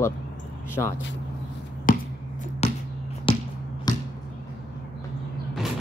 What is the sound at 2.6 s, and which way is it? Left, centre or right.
Basketball bounce, left.